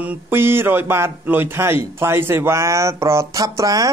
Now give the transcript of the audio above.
200បាតលុយថៃថ្លៃសេវាប្រថាប់ត្រា។